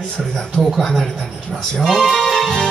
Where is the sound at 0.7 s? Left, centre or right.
Centre.